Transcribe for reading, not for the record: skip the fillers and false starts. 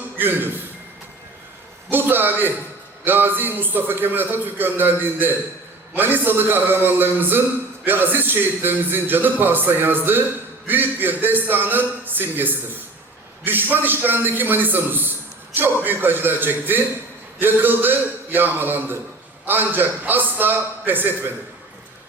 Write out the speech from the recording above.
Gündür. Bu tarih Gazi Mustafa Kemal Atatürk önderliğinde Manisalı kahramanlarımızın ve aziz şehitlerimizin canı pahasına yazdığı büyük bir destanın simgesidir. Düşman işgalindeki Manisa'mız çok büyük acılar çekti, yakıldı, yağmalandı. Ancak asla pes etmedi.